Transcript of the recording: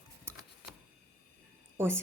Ось.